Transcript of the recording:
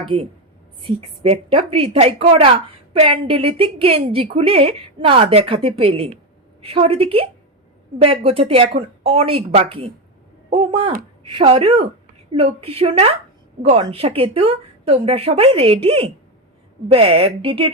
আগে সিক্স প্যাকটা বৃথাই করা, প্যান্ডেলেতে গেঞ্জি খুলে না দেখাতে পেলে। সরো দেখি, ব্যাগ গোছাতে এখন অনেক বাকি। ও মা, সরু, লক্ষ্মী সোনা, গনসা কেতু, তোমরা সবাই রেডি? ব্যাগ ডেটে।